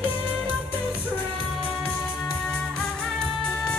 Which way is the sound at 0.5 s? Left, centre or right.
Right.